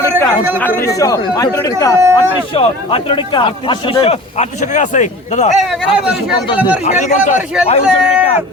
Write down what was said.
3800, 38 টাকা, 3800, 38 টাকা, 3800, 3800 টাকা আছে দাদা। 3850, 39 টাকা।